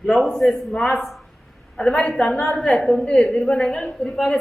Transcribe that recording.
Gloves, mask, அது மாதிரி தன்னார்வ தொண்டு நிறுவனங்கள், குறிப்பாக.